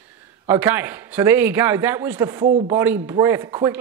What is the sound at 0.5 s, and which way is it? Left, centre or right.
A man's voice, centre.